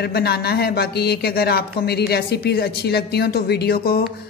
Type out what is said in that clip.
बनाना है। बाकी ये कि अगर आपको मेरी रेसिपीज़ अच्छी लगती हो तो वीडियो को